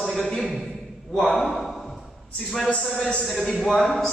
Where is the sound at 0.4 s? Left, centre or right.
Centre.